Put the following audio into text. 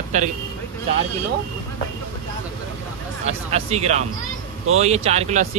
4 kilo 80 ग्राम। तो ये 4 kilo 80।